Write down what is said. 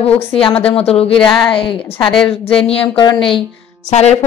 ভুগছি আমাদের মতো রোগীরা, এই স্যারের যে নিয়মকরণ নেই, স্যারের।